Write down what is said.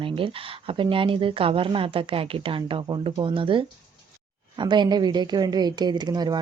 അപ്പം ഞാനിത് കവറിനകത്തൊക്കെ ആക്കിയിട്ടാണ് കേട്ടോ കൊണ്ടുപോകുന്നത്. അപ്പോൾ എന്റെ വീഡിയോയ്ക്ക് വേണ്ടി വെയിറ്റ് ചെയ്തിരിക്കുന്ന ഒരുപാട്.